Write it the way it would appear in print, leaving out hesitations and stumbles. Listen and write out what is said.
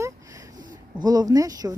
Головне, що в